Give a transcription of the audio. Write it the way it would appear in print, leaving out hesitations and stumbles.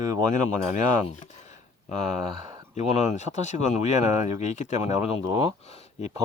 그 원인은 뭐냐면, 이거는 셔터식은 위에는 여기 있기 때문에 어느 정도 이